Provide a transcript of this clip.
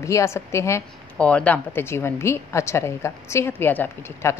भी आ सकते हैं और दाम्पत्य जीवन भी अच्छा रहेगा। सेहत भी आज आपकी ठीक ठाक।